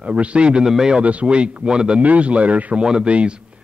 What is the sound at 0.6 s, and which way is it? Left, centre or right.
Speech, centre.